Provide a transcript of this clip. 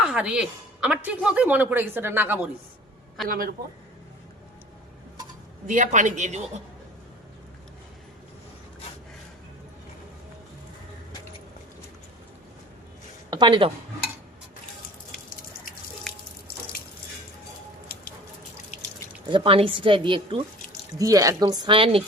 আরে আমার ঠিক মতোই মনে পড়ে গেছে এটা নাগামরিচ। খাইলামের উপর দিয়ে পানি দিয়ে দিব। পানি দাও। আচ্ছা, পানি ছিটাই দিয়ে একটু দিয়ে একদম ছায়ার নিচে।